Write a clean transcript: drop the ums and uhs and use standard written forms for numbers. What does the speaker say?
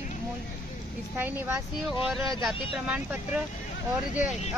मूल स्थायी निवासी और जाति प्रमाण पत्र और जो।